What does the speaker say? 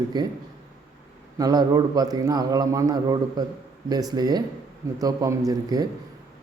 இருக்குது. நல்லா ரோடு பார்த்திங்கன்னா அகலமான ரோடு பேஸ்லேயே இந்த தோப்பு அமைஞ்சிருக்கு.